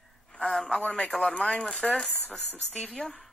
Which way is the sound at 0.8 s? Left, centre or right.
Left.